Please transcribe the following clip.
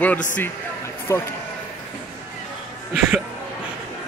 World to see. Like, fuck it.